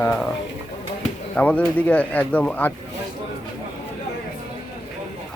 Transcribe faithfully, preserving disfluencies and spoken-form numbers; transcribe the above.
আমাদের ওইদিকে একদম আট।